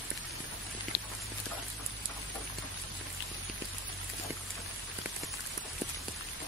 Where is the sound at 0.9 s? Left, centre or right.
Left.